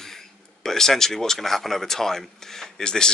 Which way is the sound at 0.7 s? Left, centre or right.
Centre.